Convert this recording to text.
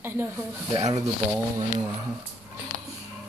I know. They're out of the ball running around.